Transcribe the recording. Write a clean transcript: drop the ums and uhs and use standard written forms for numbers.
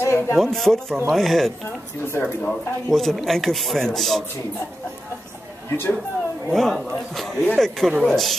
1 foot from my head was an anchor fence. You too? Well, I could have run.